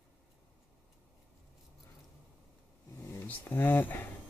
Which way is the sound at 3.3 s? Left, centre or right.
Left.